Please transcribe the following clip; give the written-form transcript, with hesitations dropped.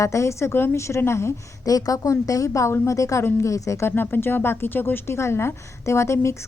आता हे सगळं मिश्रण आहे ते एका कोणत्याही बाउलमध्ये काढून घ्यायचं आहे, कारण आपण जेव्हा बाकीच्या गोष्टी घालणार तेव्हा ते मिक्स.